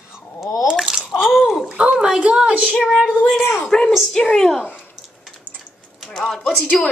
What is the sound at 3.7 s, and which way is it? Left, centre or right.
Speech, centre.